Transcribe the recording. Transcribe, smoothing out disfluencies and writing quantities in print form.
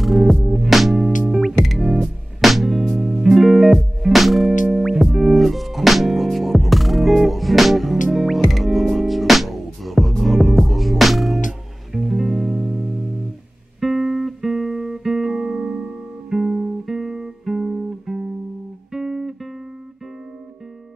It's cool, not trying to put a rush on you. I had to let you know that I got a crush on you.